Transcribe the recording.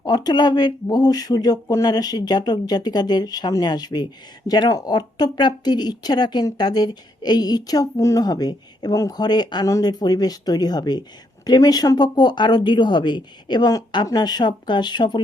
অর্থলাভের বহু সুযোগ কন্যা রাশির জাতক জাতিকাদের সামনে আসবে। যারা অর্থপ্রাপ্তির ইচ্ছা রাখেন তাদের এই ইচ্ছাও পূর্ণ হবে এবং ঘরে আনন্দের পরিবেশ তৈরি হবে। প্রেমের সম্পর্ক আরও দৃঢ় হবে এবং আপনার সব কাজ সফল।